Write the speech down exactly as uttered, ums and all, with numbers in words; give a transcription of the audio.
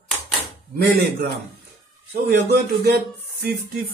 milligram. So we are going to get fifty.